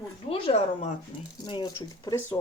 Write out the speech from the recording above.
Дуже ароматний. Ми його чуть присолимо.